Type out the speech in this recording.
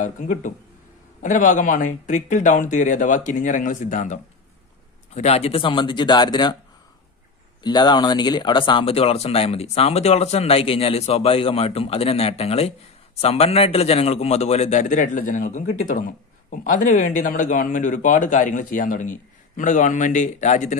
എല്ലാവർക്കും കിട്ടും. അതിന്റെ ഭാഗമാണ് trickle down theory അഥവാ കിനിഞ്ഞിറങ്ങൽ സിദ്ധാന്തം. ഒരു രാജ്യത്തെ സംബന്ധിച്ച് ദാരിദ്ര്യം ഇല്ലാതാവണമെന്നുണ്ടെങ്കിൽ അവിടെ സാമ്പത്തിക വളർച്ച ഉണ്ടായാൽ മതി. സാമ്പത്തിക വളർച്ച ഉണ്ടായി കഴിഞ്ഞാൽ സ്വാഭാവികമായിട്ടും അതിന്റെ നേട്ടങ്ങൾ സമ്പന്നരായിട്ടുള്ള ജനങ്ങൾക്കും അതുപോലെ ദരിദ്രരായിട്ടുള്ള ജനങ്ങൾക്കും കിട്ടിത്തുടങ്ങും. അപ്പം അതിനുവേണ്ടി നമ്മുടെ ഗവൺമെന്റ് ഒരുപാട് കാര്യങ്ങൾ ചെയ്യാൻ തുടങ്ങി. നമ്മുടെ ഗവൺമെന്റ് രാജ്യത്തിന്